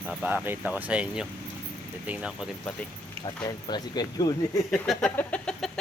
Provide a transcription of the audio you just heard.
Papakita ko sa inyo. Titingnan ko rin pati. At yan pala si Kuya Juni.